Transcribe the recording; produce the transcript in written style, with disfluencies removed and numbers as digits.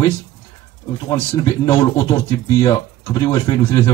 Tuɣa nessen bi annahu الأطر الطبية qbel i 2023.